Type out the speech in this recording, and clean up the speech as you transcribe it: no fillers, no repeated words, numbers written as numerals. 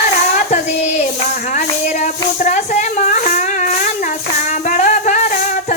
ભરતજી. મહાવીર પુત્ર છે મહાન, સાંભળો ભરત.